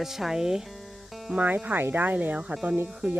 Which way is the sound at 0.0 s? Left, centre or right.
Centre.